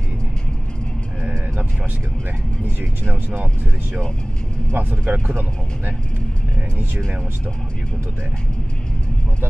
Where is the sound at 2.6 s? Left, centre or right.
Right.